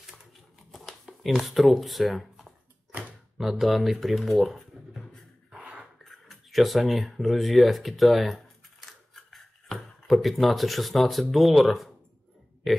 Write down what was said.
Инструкция на данный прибор. Сейчас они, друзья, в Китае по 15-16 долларов. Я